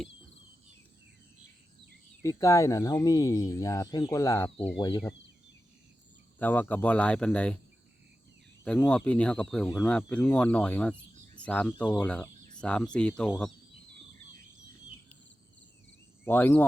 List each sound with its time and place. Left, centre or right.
2.2 s speech: centre
6.4 s speech: centre
8.6 s speech: centre
16.2 s speech: centre